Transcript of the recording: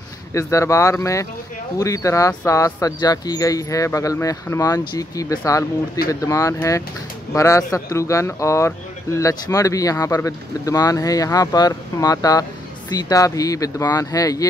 इस दरबार में पूरी तरह साज सज्जा की गई है। बगल में हनुमान जी की विशाल मूर्ति विद्यमान है। भरत, शत्रुघ्न और लक्ष्मण भी यहाँ पर विद्यमान है। यहाँ पर माता सीता भी विद्यमान है। ये।